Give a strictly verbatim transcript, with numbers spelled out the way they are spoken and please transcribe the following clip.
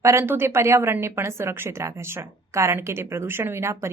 પરંતુ તે પર્યાવરણને પણ સુરક્ષિત રાખે છે, કારણ કે તે પ્રદૂષણ વિના.